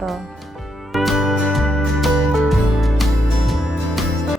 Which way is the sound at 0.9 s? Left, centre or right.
Centre.